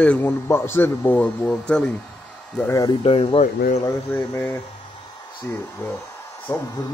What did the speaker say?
One of the Box 7 boys, boy. I'm telling you. You gotta have these things right, man. Like I said, man. Shit, well, something pretty